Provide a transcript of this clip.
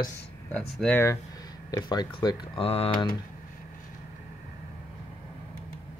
That's there. If I click on